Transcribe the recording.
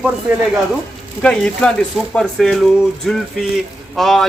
super సేలే కాదు, ఇంకా ఇట్లాంటి సూపర్ సేలు, జుల్ఫీ,